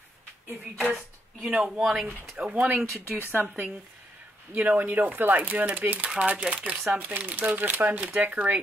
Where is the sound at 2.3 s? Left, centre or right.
Right.